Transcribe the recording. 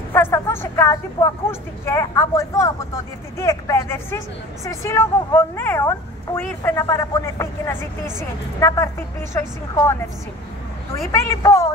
Θα σταθώ σε κάτι που ακούστηκε από εδώ, από το Διευθυντή Εκπαίδευσης, σε σύλλογο γονέων που ήρθε να παραπονεθεί και να ζητήσει να πάρθει πίσω η συγχώνευση. Του είπε λοιπόν